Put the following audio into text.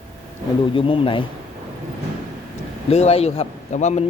ไม่รู้อยู่มุมไหน รื้อไว้อยู่ครับ แต่ว่ามัน